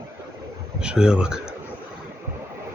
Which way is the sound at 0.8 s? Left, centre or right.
Centre.